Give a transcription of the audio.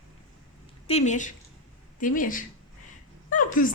Demir. Demir. Ne yapıyorsun?